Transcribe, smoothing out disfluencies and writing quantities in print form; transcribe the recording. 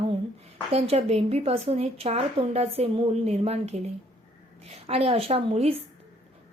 त्यांच्या बेंबीपासून हे चार तोंडाचे मूल निर्माण केले आणि अशा मुळीच.